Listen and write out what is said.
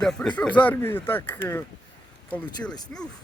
Я прийшов з армії, так получилось. Ну,